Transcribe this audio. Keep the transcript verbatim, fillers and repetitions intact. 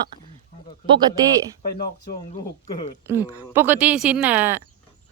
ปกติ ไปนอกช่วงลูกเกิด อืมปกติซินน่ะ